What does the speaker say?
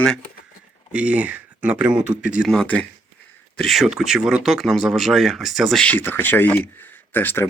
І напряму тут під'єднати тріщотку чи вороток нам заважає ось ця защита, хоча її теж треба.